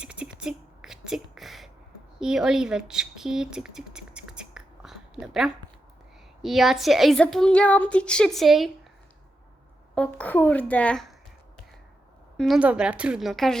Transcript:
Cyk, cyk, cyk, cyk. I oliweczki. Cyk, cyk, cyk, cyk, cyk. O, dobra. Ja cię, ej, zapomniałam tej trzeciej. O kurde. No dobra, trudno. Każdy.